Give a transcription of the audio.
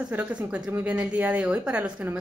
Espero que se encuentren muy bien el día de hoy. Para los que no me